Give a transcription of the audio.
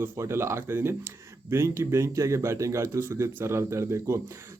Photo ಎಲ್ಲ ಹಾಕ್ತಾ ಇದೀನಿ. ಬೆಂಕಿ ಬೆಂಕಿಯಾಗಿ ಬ್ಯಾಟಿಂಗ್ ಆಡ್ತಿದ್ರು ಸುದೀಪ್ ಸರ್ ಅಂತ ಹೇಳಬೇಕು.